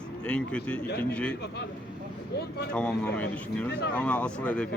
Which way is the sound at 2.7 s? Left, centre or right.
Centre.